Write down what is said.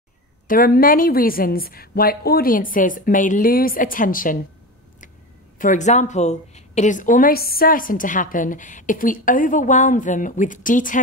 There are many reasons why audiences may lose attention. For example, it is almost certain to happen if we overwhelm them with detailed